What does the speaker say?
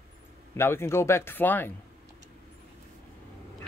Now we can go back to flying.